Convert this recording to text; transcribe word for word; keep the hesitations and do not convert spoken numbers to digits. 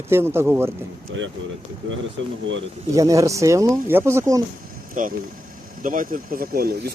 Активно так говорите. Ну, та як говорити? Ви агресивно говорите. Я не агресивно, я по закону. Так. Давайте по закону.